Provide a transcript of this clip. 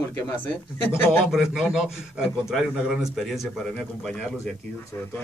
El que más, ¿eh? No, hombre, no, no. Al contrario, una gran experiencia para mí acompañarlos y aquí, sobre todo.